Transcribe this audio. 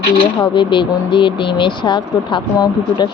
দিয়ে হবে বেগুন দিয়ে ডিমের শাক। তো ঠাকুমাও কিছুটা।